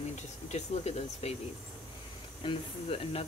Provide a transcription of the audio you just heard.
I mean, just look at those babies. And this is another.